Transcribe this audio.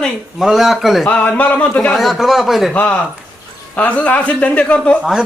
नाही. मला लय अक्कल आहे. हा, आणि मला म्हणतो की तुम्हाला अक्कल बघा पहिले. हा, असं असे धंदे करतो. असे.